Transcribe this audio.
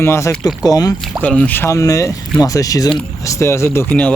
মাছ একটু কম, কারণ সামনে মাছের সিজন আসতে আছে দক্ষিণে।